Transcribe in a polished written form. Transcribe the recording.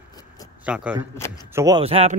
It's not good. So what was happening?